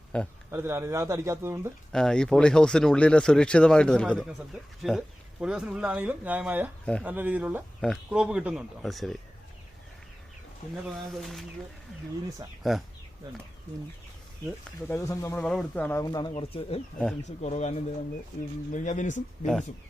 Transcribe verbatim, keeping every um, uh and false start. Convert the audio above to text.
ആ. തരത്തിലാണ് ഇതിനകത്ത് അടിക്കാത്തത് കൊണ്ട് ആ, ഈ പോളി ഹൗസിനുള്ളിൽ സുരക്ഷിതമായിട്ട് നിൽക്കുന്നു. നിൽക്കുന്ന സ്ഥലത്ത്. പക്ഷേ ഇത് പോളിഹൗസിനുള്ളിലാണെങ്കിലും ന്യായമായ നല്ല രീതിയിലുള്ള ക്രോപ്പ് കിട്ടുന്നുണ്ട്. അത് ശരി. പിന്നെ പ്രധാനമായിട്ട് ബീൻസാണ്. ആ. ഇതുണ്ടോ? ഇത് ഇപ്പൊ കഴിഞ്ഞ ദിവസം നമ്മൾ വിളവെടുത്തതാണ്. അതുകൊണ്ടാണ് കുറച്ച് ഐറ്റംസ് കുറവ്. കാരണം ഇത് നമ്മൾ ഈ മുരിങ്ങ ബീൻസും ബീൻസും.